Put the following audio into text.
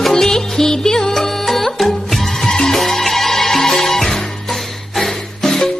लेखिदिउ।